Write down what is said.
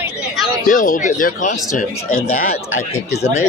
build their costumes, and that, I think, is amazing.